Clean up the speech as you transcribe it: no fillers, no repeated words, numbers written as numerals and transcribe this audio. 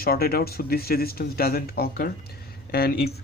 Shorted out, so this resistance doesn't occur. And if